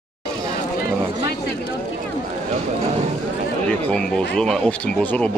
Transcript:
Mana dehqon bozor, mana оптом bozor.